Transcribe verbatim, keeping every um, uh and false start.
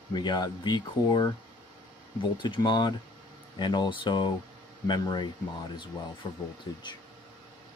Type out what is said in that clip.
We got V-Core voltage mod and also memory mod as well for voltage.